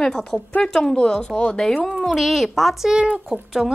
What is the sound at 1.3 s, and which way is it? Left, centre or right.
Speech, centre.